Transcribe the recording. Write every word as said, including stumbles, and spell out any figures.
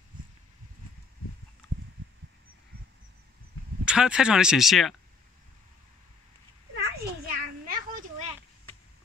穿才穿的新鞋。哪新鲜？买好久哎。